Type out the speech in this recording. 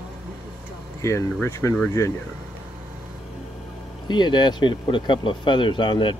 in Richmond, Virginia. He had asked me to put a couple of feathers on that